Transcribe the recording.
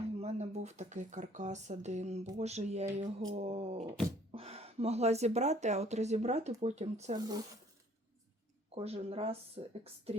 У мене був такий каркас один. Боже, я його могла зібрати, а от розібрати потім це був кожен раз екстрім.